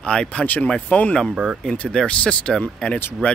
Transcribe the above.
I punch in my phone number into their system and it's